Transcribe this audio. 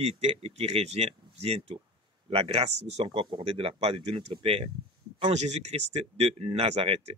Était et qui revient bientôt. La grâce vous soit encore accordée de la part de Dieu notre Père en Jésus-Christ de Nazareth.